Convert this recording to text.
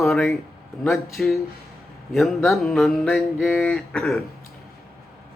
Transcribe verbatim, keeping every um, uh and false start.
நச்சு எந்தன் நன்னெஞ்சே.